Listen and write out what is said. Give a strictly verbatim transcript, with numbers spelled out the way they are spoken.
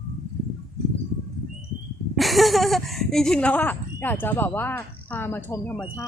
จริงๆแล้วอะอยากจะแบบว่าพามาชมธรรมชาติ